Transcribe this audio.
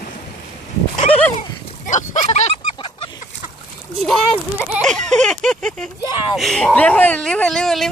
Jasmine. Leave her, leave her, leave her, leave.